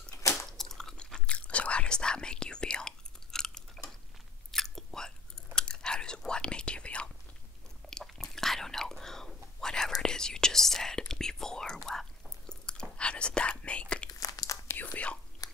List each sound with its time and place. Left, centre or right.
0.2 s chewing: left
0.5 s chewing: centre
7.9 s whispering: centre
14.2 s biting: left
15.4 s a sound: left